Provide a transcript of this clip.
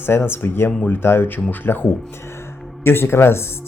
Все на своєму літаючому шляху. І ось якраз.